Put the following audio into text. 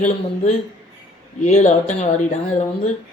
வந்து 7 ஆட்டங்கள் ஆடிட்டாங்க. இதில் வந்து